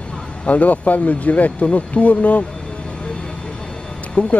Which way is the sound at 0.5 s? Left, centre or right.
Left.